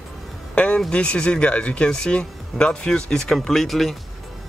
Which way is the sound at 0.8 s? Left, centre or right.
Left.